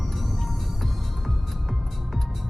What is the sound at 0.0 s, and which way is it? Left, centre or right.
Music, centre.